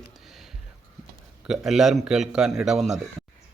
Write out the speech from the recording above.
എല്ലാവരും കേൾക്കാൻ ഇടവന്നത്.